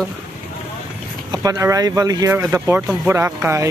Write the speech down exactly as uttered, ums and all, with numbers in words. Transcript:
Upon arrival here at the port of Boracay.